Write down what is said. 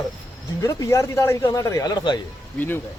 ജിന്റോയുടെ PR ചെയ്ത ആളെ എനിക്ക് നന്നായിട്ട് അറിയാം. അല്ലടാ സായി? വിനു.